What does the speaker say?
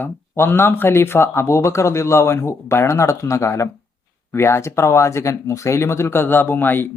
ഒന്നാം ഖലീഫ അബൂബക്കർ റളിയല്ലാഹു അൻഹു ഭരണം നടത്തുന്ന കാലം. വ്യാജപ്രവാചകൻ മുസൈലിമത്തുൽ കദ്ദാബുമായി